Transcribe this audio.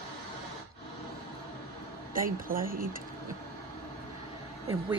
They played. And we